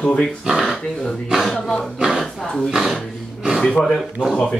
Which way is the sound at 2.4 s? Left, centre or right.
Centre.